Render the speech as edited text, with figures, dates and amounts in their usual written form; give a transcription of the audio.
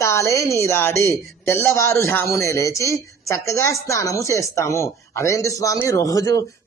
నీరాడి తెల్లవారుజామునే లేచి చక్కగా స్నానము చేస్తాము. అదేంటి స్వామి, రోజు